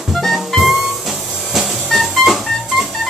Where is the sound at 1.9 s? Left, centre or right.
Centre.